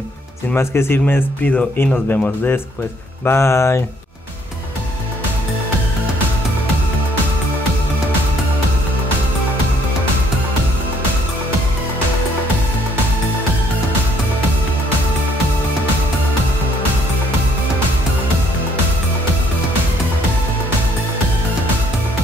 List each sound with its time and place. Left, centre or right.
0.6 s speech: left
3.3 s speech: left